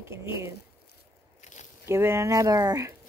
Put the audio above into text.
New. Give it another.